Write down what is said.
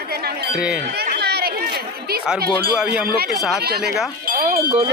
Train. और गोलू अभी हम लोग के साथ चलेगा। गोलू।